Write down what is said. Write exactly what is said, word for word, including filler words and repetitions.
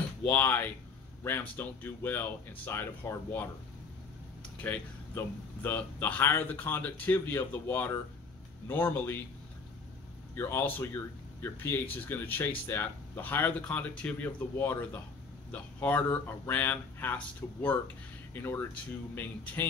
Why rams don't do well inside of hard water. Okay, the, the, the higher the conductivity of the water, normally, you're also your, your pH is gonna chase that. The higher the conductivity of the water, the, the harder a ram has to work in order to maintain.